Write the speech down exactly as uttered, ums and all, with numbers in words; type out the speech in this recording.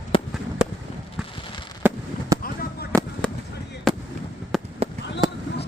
হাজার পাখির আলোকে ছাড়িয়ে আলোর।